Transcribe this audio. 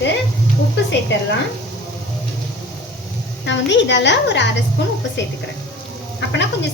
உப்பு சேர்த்துடலாம். நான் வந்து இதால் ஒரு அரை ஸ்பூன் உப்பு சேர்த்துக்கிறேன். அப்போனா கொஞ்சம்.